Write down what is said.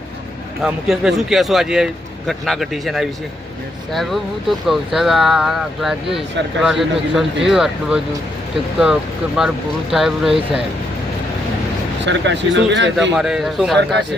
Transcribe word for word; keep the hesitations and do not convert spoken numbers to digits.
હા, મુકેશભાઈ, શું કહેશો આજે ઘટના ઘટી છે એના વિશે? સાહેબ, હું તો કહું સાહેબ, આ આગ લાગી, મારે નુકસાન થયું આટલું બધું, તો ક- કે મારું પૂરું થાય એવું નહીં સાહેબ. શું છે તમારે, શું માંગણી છે?